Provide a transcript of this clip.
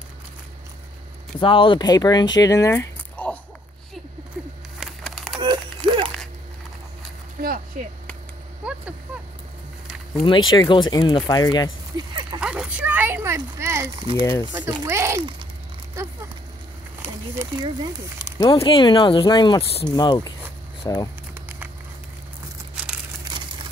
Is all the paper and shit in there? Oh, shit. No, shit. What the fuck? We'll make sure it goes in the fire, guys. I'm trying my best. Yes. But the wind! The fuck? Then use it to your advantage. No one's gonna even know. There's not even much smoke, so.